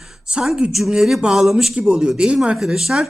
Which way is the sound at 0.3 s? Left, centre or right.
Centre.